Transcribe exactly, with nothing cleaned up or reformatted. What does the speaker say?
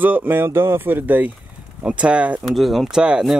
Up, man? I'm done for the day. I'm tired. I'm just I'm tired now.